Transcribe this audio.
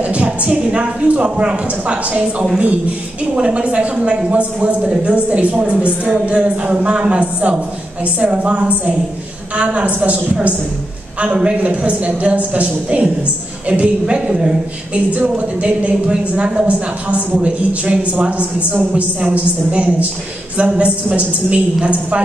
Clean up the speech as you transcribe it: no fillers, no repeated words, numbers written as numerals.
A captivity. Now I refuse to walk around, put the clock chains on me. Even when the money's not coming like it once was, but the bill steady flowing as it still does, I remind myself, like Sarah Vaughn say, I'm not a special person. I'm a regular person that does special things. And being regular means doing what the day-to-day brings, and I know it's not possible to eat, drink, so I just consume rich sandwiches to manage, because I've invested too much into me not to fight.